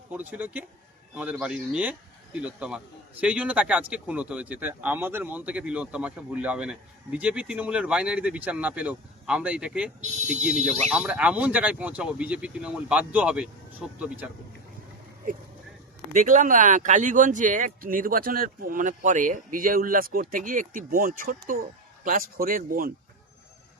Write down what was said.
করেছিল কে? আমাদের বাড়ির মেয়ে তিলোত্তমা। সেই জন্য তাকে আজকে খুন হতে হয়েছে। তাই আমাদের মন থেকে তিলোত্তমাকে ভুললে হবে না। বিজেপি তৃণমূলের বাইনারিতে বিচার না পেলেও আমরা এটাকে এগিয়ে নিয়ে যাবো। আমরা এমন জায়গায় পৌঁছাবো, বিজেপি তৃণমূল বাধ্য হবে সত্য বিচার করতে। দেখলাম কালীগঞ্জে এক নির্বাচনের মানে পরে বিজয় উল্লাস করতে গিয়ে একটি বোন, ছোট্ট ক্লাস 4-এর বোন।